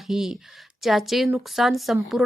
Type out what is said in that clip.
नाही. ज्याचे नुकसान संपूर्ण.